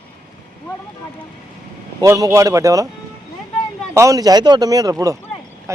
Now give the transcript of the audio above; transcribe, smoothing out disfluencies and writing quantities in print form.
वडमुख वाडी फाट्यावर ना? पाहुणीची आहे तो वाटतं मेंढर पुढं.